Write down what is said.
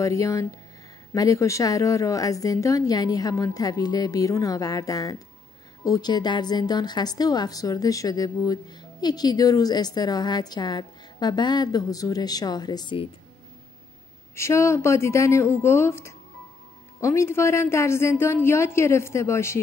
حواریان ملک الشعرا را از زندان، یعنی همان طویله، بیرون آوردند. او که در زندان خسته و افسرده شده بود، یکی دو روز استراحت کرد و بعد به حضور شاه رسید. شاه با دیدن او گفت: امیدوارم در زندان یاد گرفته باشی.